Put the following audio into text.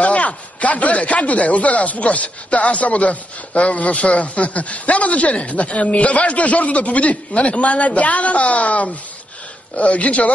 Както и да е, както и да е. Да, успокой се. Да, аз само да... Няма значение. Ами... Да, важното е Жоржо да победи. Нали? Ма надявам се. Гинче,